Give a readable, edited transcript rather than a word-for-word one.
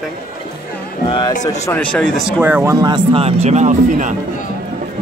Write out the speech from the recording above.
So I just wanted to show you the square one last time, Jemaa el-Fna.